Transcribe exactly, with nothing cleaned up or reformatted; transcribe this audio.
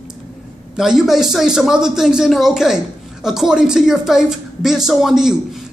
Now you may say some other things in there. Okay, according to your faith, be it so unto you.